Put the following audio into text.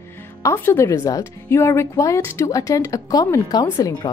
After the result, you are required to attend a common counseling process.